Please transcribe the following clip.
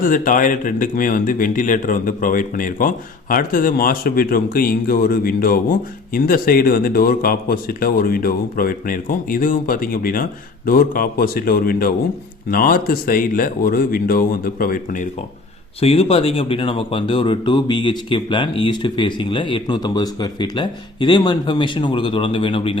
அடுத்தது டாய்லெட் ரெண்டுக்குமே வந்து வென்டிலேட்டர் வந்து ப்ரொவைட் பண்ணியிருக்கோம். அடுத்தது மாஸ்டர் பெட்ரூமுக்கு இங்கே ஒரு விண்டோவும் இந்த சைடு வந்து டோருக்கு ஆப்போசிட்டில் ஒரு விண்டோவும் ப்ரொவைட் பண்ணியிருக்கோம். இதுவும் பார்த்திங்க அப்படின்னா டோருக்கு ஆப்போசிட்டில் ஒரு விண்டோவும் நார்த்து சைடில் ஒரு விண்டோவும் வந்து ப்ரொவைட் பண்ணியிருக்கோம். ஸோ இது பார்த்திங்க அப்படின்னா நமக்கு வந்து ஒரு 2 BHK plan east ஃபேஸிங்கில் 850 square ஃபீட்டில். இதே மாதிரி இன்ஃபர்மேஷன் உங்களுக்கு தொடர்ந்து வேணும் அப்படின்னா.